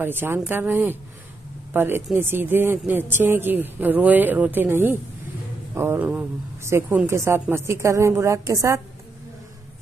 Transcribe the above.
परेशान कर रहे हैं, पर इतने सीधे हैं, इतने अच्छे हैं कि रोते नहीं। और सेखू उनके साथ मस्ती कर रहे हैं बुराक के साथ।